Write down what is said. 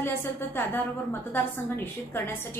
असेल तर त्या आधारावर मतदारसंघ निश्चित करण्यासाठी.